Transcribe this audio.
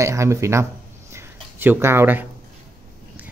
20,5. Chiều cao đây.